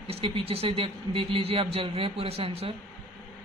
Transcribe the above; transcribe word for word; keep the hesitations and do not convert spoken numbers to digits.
इसके पीछे से देख देख लीजिए आप, जल रहे हैं पूरे सेंसर।